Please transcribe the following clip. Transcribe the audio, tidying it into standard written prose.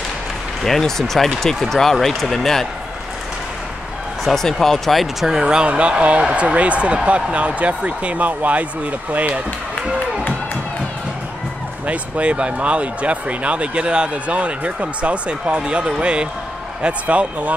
Danielson tried to take the draw right to the net. South St. Paul tried to turn it around. Uh-oh, it's a race to the puck now. Jeffrey came out wisely to play it. Nice play by Molly Jeffrey. Now they get it out of the zone, and here comes South St. Paul the other way. That's Felton along.